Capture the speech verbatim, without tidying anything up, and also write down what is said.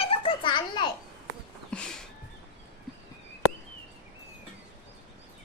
दुःख चाललंय.